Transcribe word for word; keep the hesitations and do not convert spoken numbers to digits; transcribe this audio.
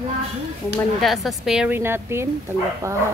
Umanda sa ferry natin. Tanggapaha.